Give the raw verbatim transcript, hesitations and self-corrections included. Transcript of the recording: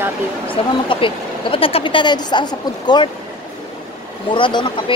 Sama magkape. Dapat nagkape tayo sa, sa food court. Mura daw ng kape.